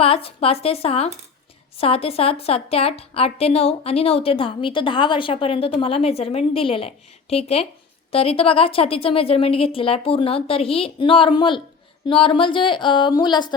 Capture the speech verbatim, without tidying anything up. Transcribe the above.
पाच, पाच ते सहा, सहा ते सात, सात ते आठ, आठ ते नऊ आणि नऊ ते दहा. मी तर दहा वर्षापर्यंत तुम्हाला मेजरमेंट दिलेलं आहे. ठीक आहे. तर इथं बघा, छातीचं मेजरमेंट घेतलेलं आहे पूर्ण. तर ही नॉर्मल नॉर्मल जे मूल असतं.